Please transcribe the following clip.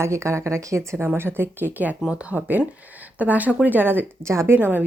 আগে কারা কারা খেয়েছেন, আমার সাথে কে কে একমত হবেন। তবে আশা করি যারা যাবেন আমার।